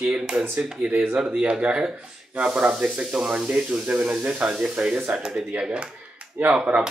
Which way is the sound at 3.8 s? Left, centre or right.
Right.